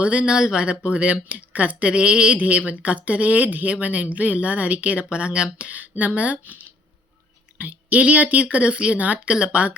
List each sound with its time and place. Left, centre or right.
0.0 s speech: right